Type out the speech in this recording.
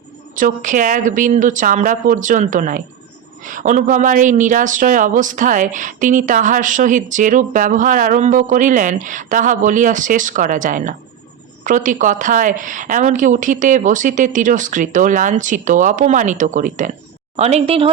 চক্ষে এক বিন্দু চামড়া পর্যন্ত নাই। অনুপমার এই নিরাশ্রয় অবস্থায় তিনি তাহার সহিত যেরূপ ব্যবহার আরম্ভ করিলেন, তাহা বলিয়া শেষ করা যায় না। প্রতি কথায়, এমনকি উঠিতে বসিতে তিরস্কৃত, লাঞ্ছিত, অপমানিত করিতেন। অনেকদিন।